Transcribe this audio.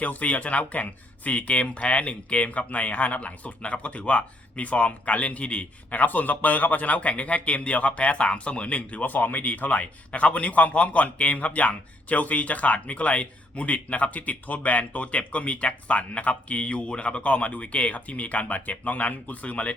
ชลซีเอาชนะคู่แข่ง 4 เกมแพ้ 1 เกมครับใน 5 นัดหลังสุดนะครับก็ถือว่ามีฟอร์มการเล่นที่ดีนะครับส่วนสเปอร์ครับเอาชนะคู่แข่งได้แค่เกมเดียวครับแพ้ 3 เสมอ 1 ถือว่าฟอร์มไม่ดีเท่าไหร่นะครับวันนี้ความพร้อมก่อนเกมครับอย่างเชลซีจะขาดมิโคไลมูดิตนะครับที่ติดโทษแบนตัวเจ็บก็มีแจ็คสันนะครับกียูนะครับแล้วก็มาดูเก้ครับที่มีการบาดเจ็บนอกนั้นกุนซือมาเล